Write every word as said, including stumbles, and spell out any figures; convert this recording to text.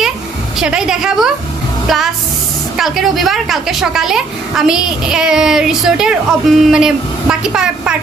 সেটাই দেখাবো। প্লাস কালকে রবিবার, কালকে সকালে আমি রিসোর্টের মানে বাকি পার্ট।